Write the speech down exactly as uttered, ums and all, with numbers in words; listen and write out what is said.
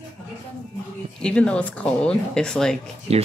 Even though it's cold, it's like You're